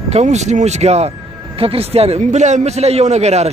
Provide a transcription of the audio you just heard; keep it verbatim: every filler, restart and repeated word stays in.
ከሙስሊሞች ጋር፣ ከክርስቲያን ብለህ የምትለየው ነገር አይደለም።